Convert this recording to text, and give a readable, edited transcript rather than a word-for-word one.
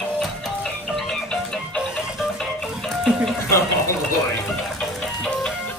Oh boy.